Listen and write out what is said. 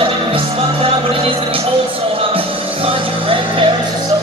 You to find out what it is that we hold so high. Find your grandparents or someone.